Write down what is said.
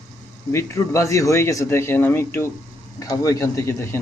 Beetroot ভাজি হয়ে গেছে, দেখেন আমি একটু খাবো এখান থেকে, দেখেন।